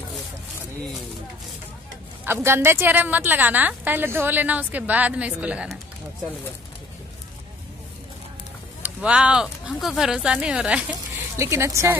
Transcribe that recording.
अब गंदे चेहरे में मत लगाना, पहले धो लेना उसके बाद में इसको लगाना। चल गया। वाह, हमको भरोसा नहीं हो रहा है, लेकिन अच्छा है।